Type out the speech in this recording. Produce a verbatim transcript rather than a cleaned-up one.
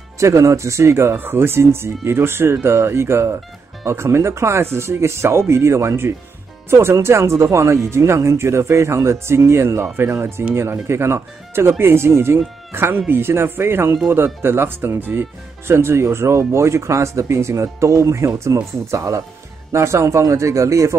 这个呢，只是一个核心级，也就是的一个呃 Commander Class，是一个小比例的玩具。做成这样子的话呢，已经让人觉得非常的惊艳了，非常的惊艳了。你可以看到这个变形已经堪比现在非常多的 Deluxe 等级，甚至有时候 Voyager Class 的变形呢都没有这么复杂了。那上方的这个裂缝。